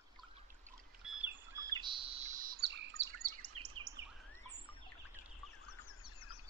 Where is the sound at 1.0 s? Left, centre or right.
Centre; by 3.9 s right.